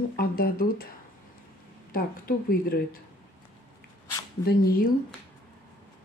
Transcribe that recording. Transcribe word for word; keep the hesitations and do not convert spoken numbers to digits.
Отдадут. Так, кто выиграет? Даниил.